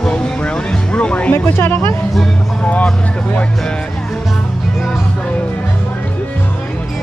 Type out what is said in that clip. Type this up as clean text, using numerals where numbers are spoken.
Brownies, real May kutsara ka? Rock and stuff like that. And so.